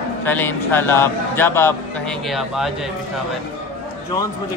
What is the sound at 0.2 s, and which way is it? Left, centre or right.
A man's voice, centre.